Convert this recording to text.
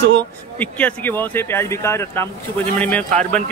181 के भाव से प्याज बिका रतलाम उपज मंडी में। कार्बन।